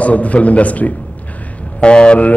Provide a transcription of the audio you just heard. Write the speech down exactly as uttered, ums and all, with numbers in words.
Of the film industry. और।